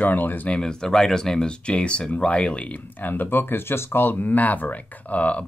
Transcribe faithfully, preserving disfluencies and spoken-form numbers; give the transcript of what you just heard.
Journal. His name is, the writer's name is Jason Riley, and the book is just called Maverick, uh,